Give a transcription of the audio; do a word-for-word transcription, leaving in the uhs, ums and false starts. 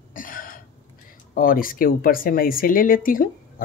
और इसके ऊपर से मैं इसे ले लेती हूँ।